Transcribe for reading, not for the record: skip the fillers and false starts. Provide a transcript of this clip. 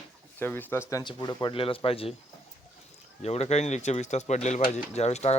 24 तास त्यांच्या पुढे पडलेलंच पाहिजे. एवढं काही नाही, 24 तास पडलेलं पाहिजे. ज्यावेळेस टाका.